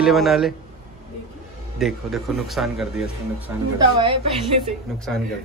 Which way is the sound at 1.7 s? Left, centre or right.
Centre.